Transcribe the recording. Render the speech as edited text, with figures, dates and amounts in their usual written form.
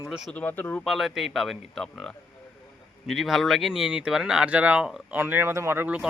শুধুমাত্র রূপালয়তেই পাবেন কিন্তু আপনারা। যদি ভালো লাগে নিয়ে নিতে পারেন। আর যারা অনলাইনের মাধ্যমে অর্ডারগুলো